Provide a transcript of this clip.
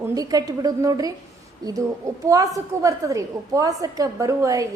ಉಂಡಿ ಕಟ್ಟಿ ಬಿಡೋದು ನೋಡ್ರಿ. ಇದು ಉಪವಾಸಕ್ಕೂ ಬರ್ತದ್ರಿ. ಉಪವಾಸಕ್ಕೆ ಬರುವ.